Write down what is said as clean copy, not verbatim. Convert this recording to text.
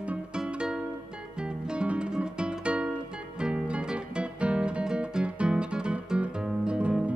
(no speech)